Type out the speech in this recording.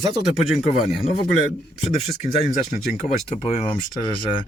Za co te podziękowania? No w ogóle przede wszystkim zanim zacznę dziękować, to powiem wam szczerze, że